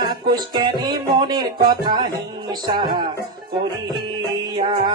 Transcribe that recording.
কইস কেনে মনের কথা হিংসা করিয়া।